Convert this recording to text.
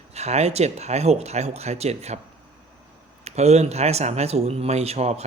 ท้าย 7 ท้าย 6 ท้าย 6 ท้าย 7 ครับ เผอิญท้าย 3 ท้าย 0 ไม่ชอบครับ